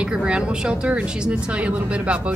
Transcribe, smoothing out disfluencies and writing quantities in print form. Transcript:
Snake River Animal Shelter, and she's going to tell you a little bit about